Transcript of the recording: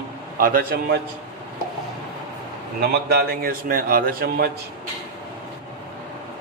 आधा चम्मच। नमक डालेंगे इसमें आधा चम्मच।